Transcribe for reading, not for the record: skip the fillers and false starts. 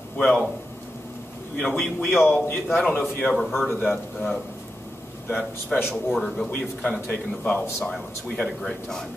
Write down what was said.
Well, you know, we all, I don't know if you ever heard of that special order, but we've kind of taken the vow of silence. We had a great time.